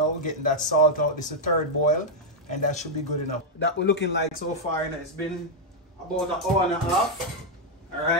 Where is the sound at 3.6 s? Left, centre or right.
Left.